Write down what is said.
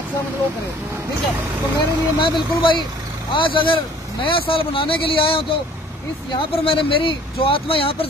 अच्छा मतलब करे, ठीक है। तो मेरे लिए मैं बिल्कुल भाई आज अगर नया साल बनाने के लिए आया हूँ तो इस यहाँ पर मैंने मेरी जो आत्मा यहाँ पर।